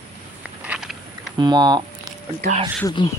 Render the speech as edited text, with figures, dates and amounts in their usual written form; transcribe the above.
Ma.